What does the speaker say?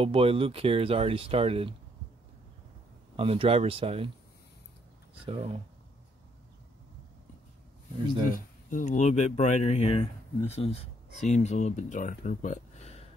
Old boy Luke here has already started on the driver's side. So there's the a little bit brighter here. And this one seems a little bit darker, but.